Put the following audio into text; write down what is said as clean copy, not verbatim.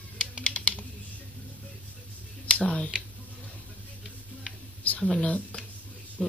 So let's have a look.